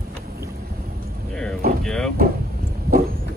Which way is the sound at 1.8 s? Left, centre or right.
Centre.